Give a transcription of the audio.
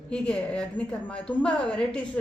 ಹೀಗೆ ಅಗ್ನಿಕರ್ಮ ತುಂಬ ವೆರೈಟೀಸ್.